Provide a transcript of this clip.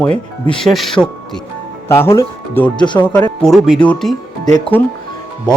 বিশেষ শক্তি। তাহলে ধৈর্য সহকারে পুরো ভিডিওটি দেখুন।